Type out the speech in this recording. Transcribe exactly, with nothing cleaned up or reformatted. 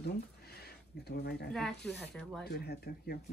Tudunk. De túl vagy rajta. De tűrhető volt. Tűrhető. Jó.